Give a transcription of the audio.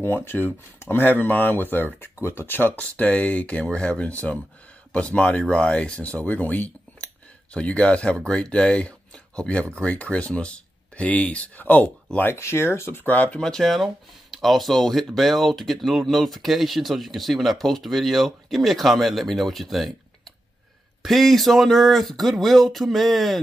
Want to. I'm having mine with a chuck steak, and we're having some basmati rice, and so we're going to eat. So you guys have a great day. Hope you have a great Christmas. Peace. Oh, like, share, subscribe to my channel. Also, hit the bell to get the little notification so you can see when I post a video. Give me a comment. Let me know what you think. Peace on earth, goodwill to men.